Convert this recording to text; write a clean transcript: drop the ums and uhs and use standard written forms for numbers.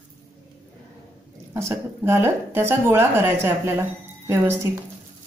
असं घालत त्याचा गोळा करायचा आहे आपल्याला व्यवस्थित.